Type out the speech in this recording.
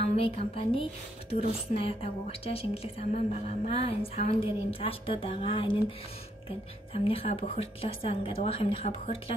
Amway компани бүртгэрүүлсэн аяга тавг угаагчаа шингэлэх сав маань байгаамаа. Энэ саван дээр ийм заалтууд байгаа. Энэ нь ингээд савныхаа бохирдлоосоо, ингээд угаах юмныхаа бохирдлоо.